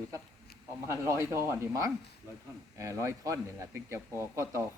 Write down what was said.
สักประมาณ100ท่อนี่มั้ง 100 ท่อน 100ท่อนนี่แหละถึงจะพอก็ต่อ